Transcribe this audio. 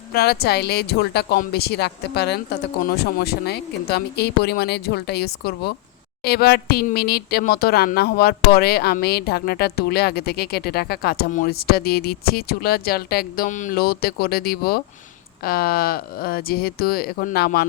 আপনারা চাইলে ঝোলটা কম বেশি রাখতে পারেন, তাতে কোনো সমস্যা নাই, কিন্তু আমি এই পরিমাণে ঝোলটা ইউজ করব। এবার 3 মিনিট মতো রান্না হওয়ার পরে আমি ঢাকনাটা তুলে আগে থেকে কেটে রাখা কাঁচামরিচটা দিয়ে দিচ্ছি। চুলার জালটা একদম লোতে করে দিব, যেহেতু এখন নামানো।